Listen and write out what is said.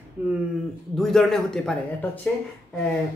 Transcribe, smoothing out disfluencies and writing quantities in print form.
দুই ধরনের হতে পারে। একটা হচ্ছে